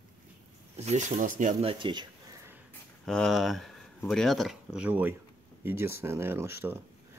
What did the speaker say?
Здесь у нас не одна течь. Вариатор живой. Единственное, наверное, что.